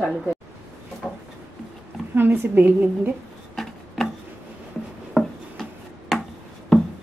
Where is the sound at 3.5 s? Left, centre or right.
Centre.